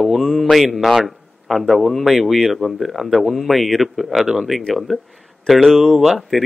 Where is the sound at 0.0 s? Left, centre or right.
Centre.